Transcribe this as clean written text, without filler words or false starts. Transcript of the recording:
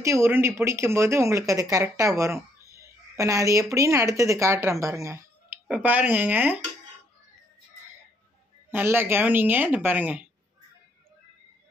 உருண்டி பிடிக்கும்போது உங்களுக்கு அது கரெக்டாக வரும். இப்போ நான் அது எப்படின்னு அடுத்தது காட்டுறேன் பாருங்கள். இப்போ பாருங்கங்க, நல்லா கவனிங்க. இந்த பாருங்கள்.